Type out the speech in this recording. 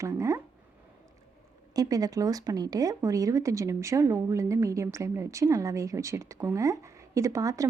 இப்போ இதை க்ளோஸ் பண்ணிவிட்டு ஒரு 25 நிமிஷம் லோவிலேருந்து மீடியம் ஃப்ளேமில் வச்சு நல்லா வேக வச்சு எடுத்துக்கோங்க. இது பாத்திரம்.